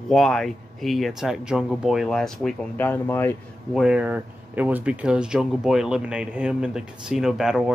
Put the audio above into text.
Why he attacked Jungle Boy last week on Dynamite, where it was because Jungle Boy eliminated him in the Casino Battle.